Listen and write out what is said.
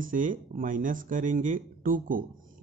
से माइनस करेंगे 2 को।